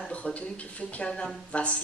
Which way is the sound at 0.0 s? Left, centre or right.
Left.